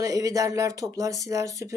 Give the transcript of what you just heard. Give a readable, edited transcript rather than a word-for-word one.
Evi derler, toplar, siler, süpürür.